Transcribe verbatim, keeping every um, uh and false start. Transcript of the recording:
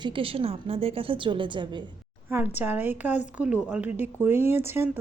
Notification আপনাদের কাছে চলে যাবে। আর যারা এই কাজগুলো অলরেডি করে নিয়েছেন।